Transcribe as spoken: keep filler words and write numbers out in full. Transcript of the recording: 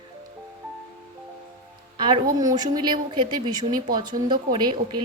আর ও মৌসুমি লেবু খেতে ভীষণই পছন্দ করে, ওকে।